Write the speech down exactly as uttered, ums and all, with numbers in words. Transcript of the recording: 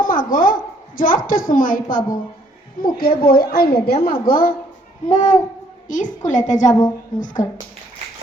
মাগো, যত সময় পাবো মুখে বই আইনে দে মাগো, মু স্কুলেতে যাব। নমস্কার।